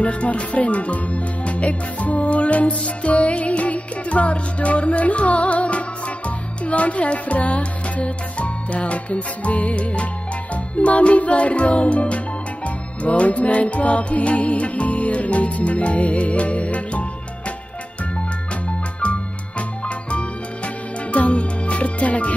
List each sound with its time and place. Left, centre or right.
0.0 s speech: left
10.5 s music: left
20.1 s music: left